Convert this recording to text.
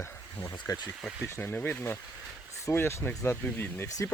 Можна сказати, що їх практично не видно. Соняшник задовільний. Всі.